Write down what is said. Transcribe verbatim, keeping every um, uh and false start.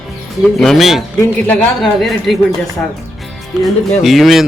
దీనికి మమ్మీ. దీనికి ఇట్లా కాదురా, వేరే ట్రీట్మెంట్ చేస్తాను. ఇది ఎందుకు లేవు. ఈమె.